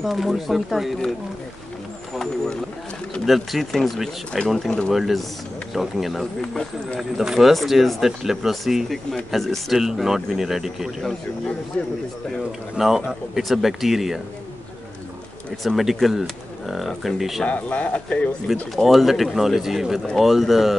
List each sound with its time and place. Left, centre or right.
0.0 s speech: centre
3.3 s speech: centre
12.7 s speech: centre
15.6 s speech: centre
17.5 s speech: left
18.5 s speech: centre